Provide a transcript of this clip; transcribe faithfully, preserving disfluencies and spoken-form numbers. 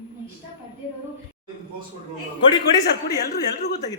ಇಷ್ಟಪಡ್ದಿರೋರು. ಕೊಡಿ ಕೊಡಿ ಸರ್, ಕೊಡಿ. ಎಲ್ಲರೂ ಎಲ್ರಿಗೂ ತೆಗಿ.